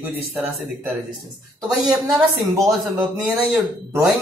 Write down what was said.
कुछ इस तरह से दिखता है रेजिस्टेंस। तो भाई ये अपना ना सिंबल्स, अपनी है ना ये ड्राइंग।